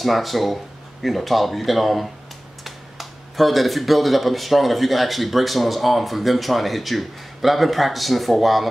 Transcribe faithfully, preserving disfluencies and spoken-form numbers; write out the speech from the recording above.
Not so, you know, tolerable. You can um heard that if you build it up strong enough, you can actually break someone's arm from them trying to hit you. But I've been practicing it for a while.